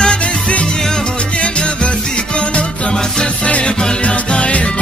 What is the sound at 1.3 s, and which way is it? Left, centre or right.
Music, left.